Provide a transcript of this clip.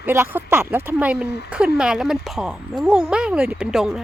เวลาเขาตัดแล้วทำไมมันขึ้นมาแล้วมันผอมแล้วงงมากเลยเนี่ยเป็นดงนะ